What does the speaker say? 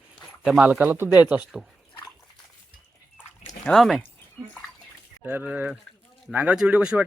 त्या मालकाला तो द्यायचा असतो, है ना मम्मी? तर नांगराची व्हिडिओ कशी वाटली?